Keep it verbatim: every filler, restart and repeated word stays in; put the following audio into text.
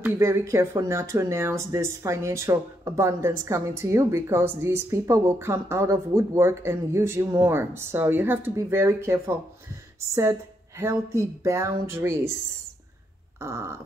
Be very careful not to announce this financial abundance coming to you, because these people will come out of woodwork and use you more. So you have to be very careful. Set healthy boundaries. Uh,